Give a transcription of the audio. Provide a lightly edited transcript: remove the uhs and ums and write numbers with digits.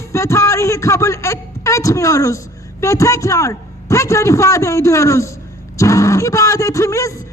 Ve tarihi kabul etmiyoruz. Ve tekrar, tekrar ifade ediyoruz. Cenk ibadetimiz.